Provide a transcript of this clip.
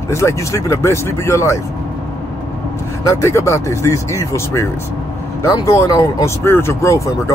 It's like you sleeping the best sleep of your life. Now think about this, these evil spirits. Now I'm going on spiritual growth in regards.